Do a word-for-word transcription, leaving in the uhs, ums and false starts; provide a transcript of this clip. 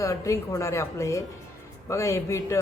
Drink होणार आहे आपलं हे. बघा, हे बीट.